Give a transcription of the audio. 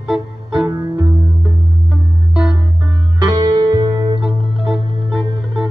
(no speech)